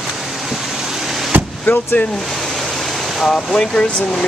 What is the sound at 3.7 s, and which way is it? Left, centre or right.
Speech, centre.